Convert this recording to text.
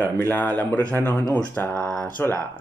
A mí la hamburguesa no me gusta sola.